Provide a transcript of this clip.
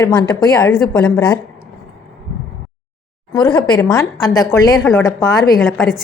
பெருமான்கிட்ட போய் அழுது புலம்புறார். முருகப்பெருமான் அந்த கொள்ளையர்களோட பார்வைகளை பறித்து.